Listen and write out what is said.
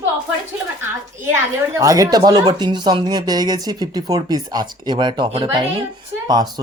অফারে ছিল, মানে এর আগের আগেরটা ভালো, বাট 300 সামথিং এ পেয়ে গেছি 54 পিস। আজ এবার একটা অফারে পাইনি, 500।